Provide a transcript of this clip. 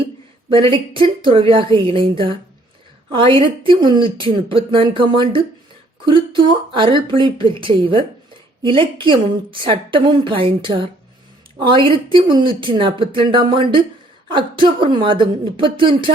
Benedictine துறவியாக இணைந்தார். 1334ஆம் ஆண்டு குருத்துவ அருள்பொழிவு பெற்ற இவர் இலக்கியமும் சட்டமும் பயின்றார். 1342ஆம் ஆண்டு அக்டோபர் மாதம் 31.